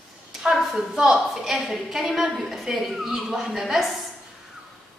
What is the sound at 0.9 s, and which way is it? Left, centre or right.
Speech, centre.